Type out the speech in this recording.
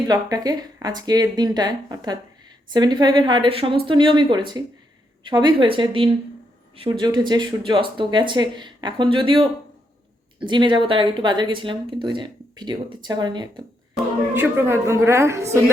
ব্লগটাকে আজকের দিনটায়, অর্থাৎ 75-এর হার্ডের সমস্ত নিয়মই করেছি, সবই হয়েছে। দিন সূর্য উঠেছে, সূর্য অস্ত গেছে। এখন যদিও জিমে যাবো, তার আগে একটু বাজার গেছিলাম, কিন্তু ওই যে ভিডিও করতে ইচ্ছা করেনি একদম। সুপ্রভাত বন্ধুরা।